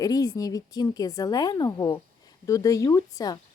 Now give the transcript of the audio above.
Різні відтінки зеленого додаються.